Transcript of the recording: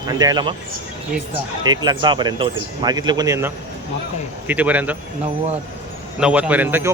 आणि द्यायला मग? 1.10. 1,10,000पर्यंत होतील. मागितले कोणी यांना? मागताय. कितीपर्यंत? 90. 90पर्यंत किंवा.